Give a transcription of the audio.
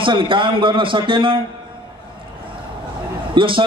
कायम गर्न सकेन। यो।